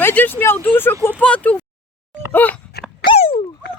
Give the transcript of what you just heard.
Będziesz miał dużo kłopotów. O!